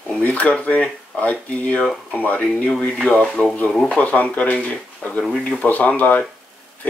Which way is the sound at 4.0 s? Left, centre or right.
Left.